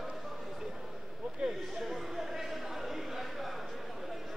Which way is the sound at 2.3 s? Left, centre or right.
Centre.